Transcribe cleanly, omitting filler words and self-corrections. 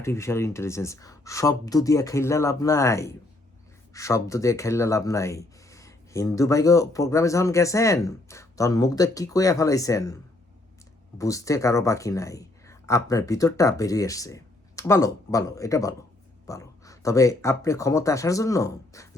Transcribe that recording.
Artificial intelligence শব্দ দিয়ে খেললা লাভ নাই, শব্দ দিয়ে খেললা লাভ নাই। হিন্দু ভাইগো প্রোগ্রামে যখন গেছেন তখন মুখটা কি কইয়া ফেলাইছেন বুঝতে কারো বাকি নাই, আপনার ভিতরটা বেরিয়ে এসছে। ভালো ভালো, এটা ভালো ভালো। তবে আপনি ক্ষমতা আসার জন্য।